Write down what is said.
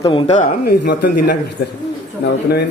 మొత్తం ఉంటుందా? మీరు మొత్తం తిన్నాక పెడతారు. నవ్వుతున్నావు.